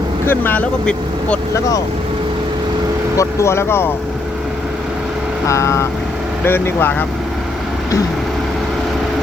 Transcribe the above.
ขึ้นมาแล้วก็บิดกดแล้วก็ กดตัวแล้วก็ เดินดีกว่าครับ